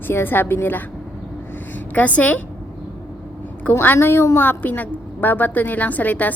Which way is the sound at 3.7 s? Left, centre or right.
Left.